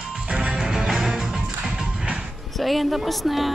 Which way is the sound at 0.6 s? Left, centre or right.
Centre.